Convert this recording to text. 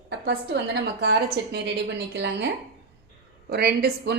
First வந்து நம்ம கார சட்னி ரெடி பண்ணிக்கலாங்க. ஒரு 2 ஸ்பூன்.